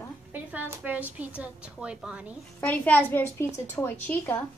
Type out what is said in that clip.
Freddy Fazbear's Pizza Toy Bonnie. Freddy Fazbear's Pizza Toy Chica.